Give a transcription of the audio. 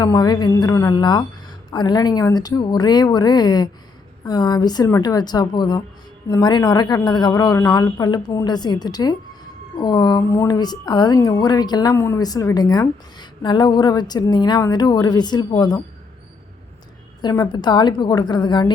சீக்கிரமாகவே வெந்துடும் நல்லா. அதனால் நீங்கள் வந்துட்டு ஒரே ஒரு விசில் மட்டும் வச்சா போதும். இந்த மாதிரி நுர கட்டினதுக்கப்புறம் ஒரு 4 பல் பூண்டை சேர்த்துட்டு 3 விசில், அதாவது நீங்கள் ஊற வைக்கலாம் 3 விசில் விடுங்க. நல்லா ஊற வச்சுருந்தீங்கன்னா வந்துட்டு ஒரு விசில் போதும். திரும்ப இப்போ தாளிப்பு கொடுக்குறதுக்காண்டி.